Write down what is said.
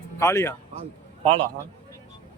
Kalia? Bala?